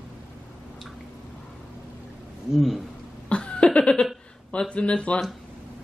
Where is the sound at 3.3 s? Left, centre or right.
Centre.